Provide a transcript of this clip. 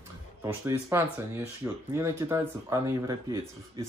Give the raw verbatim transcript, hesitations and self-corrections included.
Потому что испанцы, они шьют не на китайцев, а на европейцев.